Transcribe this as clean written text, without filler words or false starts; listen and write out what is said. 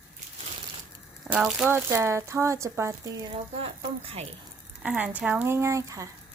เราก็จะทอดจปาตีแล้วก็ต้มไข่ อาหารเช้าง่ายๆค่ะ